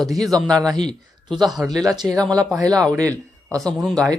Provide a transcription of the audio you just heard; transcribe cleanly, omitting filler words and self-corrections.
कधीही जमणार नाही. तुझा हरलेला चेहरा मला पाहायला आवडेल, असं म्हणून गायत्री.